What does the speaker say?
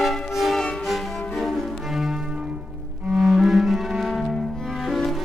(no speech)